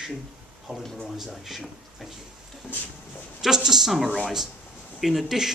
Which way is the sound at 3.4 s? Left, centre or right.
Centre.